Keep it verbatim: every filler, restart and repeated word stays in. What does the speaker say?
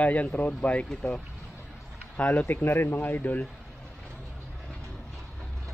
Giant road bike ito. Halotech na rin mga idol.